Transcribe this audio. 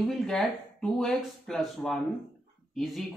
You will get 2x plus 1 is equal.